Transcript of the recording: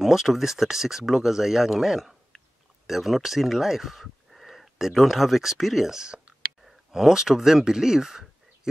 Most of these 36 bloggers are young men. They have not seen life. They don't have experience. Most of them believe.